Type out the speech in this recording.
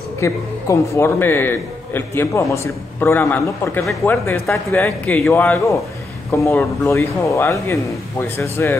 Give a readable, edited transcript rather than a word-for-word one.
Que conforme el tiempo vamos a ir programando, porque recuerde, estas actividades que yo hago, como lo dijo alguien, pues es